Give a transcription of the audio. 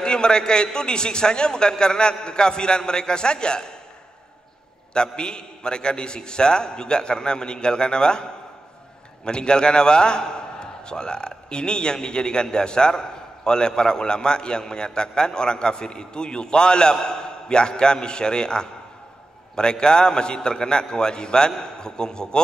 Mereka itu disiksanya bukan karena kekafiran mereka saja, tapi mereka disiksa juga karena meninggalkan apa? Meninggalkan apa? Salat. Ini yang dijadikan dasar oleh para ulama yang menyatakan orang kafir itu yutalab bi ahkami syariah. Mereka masih terkena kewajiban hukum-hukum.